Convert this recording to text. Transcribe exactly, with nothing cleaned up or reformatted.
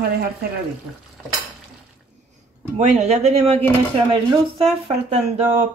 A dejar cerradito. Bueno, ya tenemos aquí nuestra merluza, faltan dos.